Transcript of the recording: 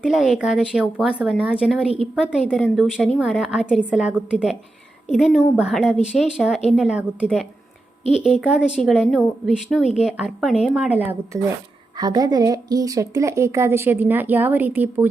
ತಿಲ ಏಕಾದಶಿಯ ಉಪವಾಸವನ್ನು ಜನವರಿ 25ರಂದು ಶನಿವಾರ ಆಚರಿಸಲಾಗುತ್ತಿದೆ. ಇದನ್ನು ಬಹಳ ವಿಶೇಷ ಎನ್ನಲಾಗುತ್ತಿದೆ. ಈ ಏಕಾದಶಿಗಳನ್ನು ವಿಷ್ಣುವಿಗೆ ಅರ್ಪಣೆ ಮಾಡಲಾಗುತ್ತದೆ. ಹಾಗಾದರೆ ಈ ಷಟ್ತಿಲ ಏಕಾದಶಿಯ ದಿನ ಯಾವ ರೀತಿ ಪೂಜೆ